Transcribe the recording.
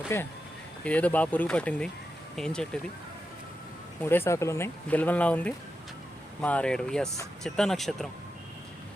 Okay, ఇదేదో బాగా పురుగు పట్టింది. ఏం చెట్టు ఇది? మూడే శాఖలు ఉన్నాయి, బిల్వంలా ఉంది, మారేడు. ఎస్, చిత్తా నక్షత్రం.